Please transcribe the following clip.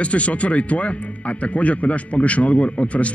Se otvara i tvoja, a takođe ako daš pogrešan odgovor, otvara se.